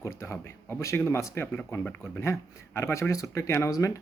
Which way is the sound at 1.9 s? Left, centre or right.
Centre.